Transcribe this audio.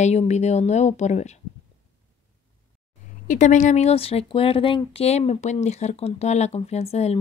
Hay un video nuevo por ver. Y también, amigos, recuerden que me pueden dejar con toda la confianza del